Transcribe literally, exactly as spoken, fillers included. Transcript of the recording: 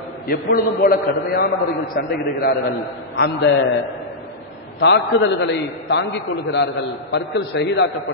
எப்பொழுதும் போல கடுமையான முறையில் சண்டையிடுகிறார்கள். அந்த தாக்குதல்களை தாங்கிக் கொள்கிறார்கள். பற்கள் ஷஹீதாக்கப்பட்ட.